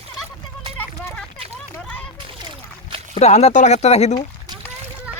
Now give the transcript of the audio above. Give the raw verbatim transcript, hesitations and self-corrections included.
ওটা আন্দা তলা ক্ষেত্রে রাখি দেবো।